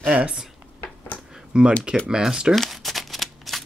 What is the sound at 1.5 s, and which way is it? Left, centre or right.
Speech, right.